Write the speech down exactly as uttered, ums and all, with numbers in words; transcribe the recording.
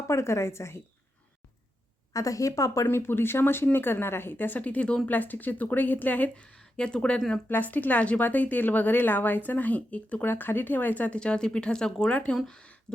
पापड करायचा आहे. आता हे पापड मी पुरीच्या मशीनने करणार आहे. त्यासाठी इथे दोन प्लॅस्टिकचे तुकडे घेतले आहेत. या तुकड्या प्लास्टिकला अजिबातही तेल वगैरे लावायचं नाही. एक तुकडा खाली ठेवायचा, त्याच्यावरती पिठाचा गोळा ठेवून.